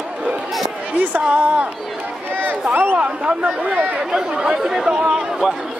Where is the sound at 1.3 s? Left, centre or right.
Right.